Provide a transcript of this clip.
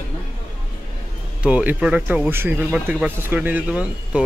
তো এই প্রোডাক্টটা অবশ্যই হিমেল মার্ট থেকে পারচেস করে নিয়ে যেতে পারেন। তো।